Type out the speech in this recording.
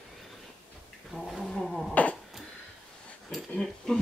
Oh.